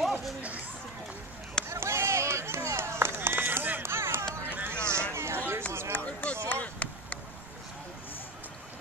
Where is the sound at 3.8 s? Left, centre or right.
Right.